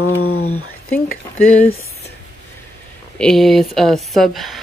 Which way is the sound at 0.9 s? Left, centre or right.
Centre.